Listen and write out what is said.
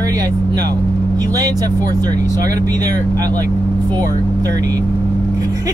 No, he lands at 4:30, so I gotta be there at like 4:30.